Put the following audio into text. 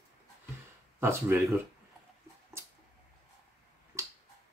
That's really good.